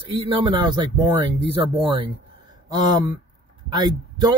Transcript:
Eating them and I was like, boring. These are boring. I don't